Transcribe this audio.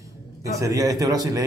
Que sería este brasileño.